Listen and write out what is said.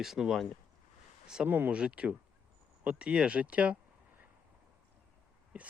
Існування, самому життю. От є життя, і